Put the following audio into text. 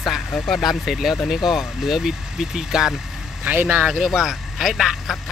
สระเราก็ดันเสร็จแล้วตอนนี้ก็เหลือวิธีการไถนาเรียกว่าไถดะครับ